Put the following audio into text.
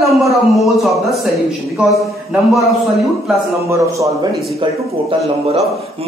Number of moles of the solution, because number of solute plus number of solvent is equal to total number of